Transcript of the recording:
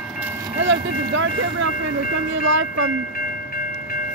Hello, this is RT Railfan coming to you live from.